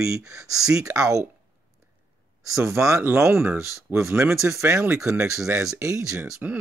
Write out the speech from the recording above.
Seek out savant loners with limited family connections as agents.